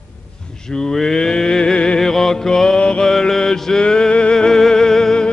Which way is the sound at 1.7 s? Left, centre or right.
Left.